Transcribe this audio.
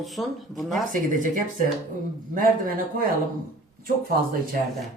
Olsun bunlar. Hepsi gidecek, hepsi. Merdivene koyalım. Çok fazla içeride.